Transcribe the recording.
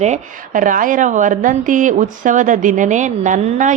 ರಾಯರ ವರ್ಧಂತಿ ಉತ್ಸವದ ದಿನನೇ ನನ್ನ.